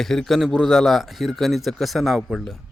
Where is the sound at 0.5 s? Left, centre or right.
Centre.